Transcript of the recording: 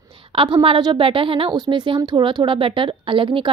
अब हमारा जो बैटर है ना उसमें से हम थोड़ा थोड़ा बैटर अलग निकाल।